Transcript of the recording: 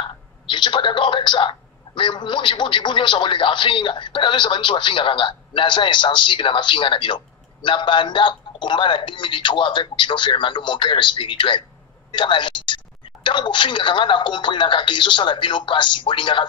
Je suis pas d'accord avec ça. Mais mujibu jibu nyonso akoleka afingi nga, mpe nazoyesa banyonso bafingaka nga, naza insensible na mafinga na bino. Na banda komba na 2003 avec Kutino Fernando, mon père spirituel. Na ntango bofingaka nga, na comprenaka ke ezosala bino mpasi, bolingaka.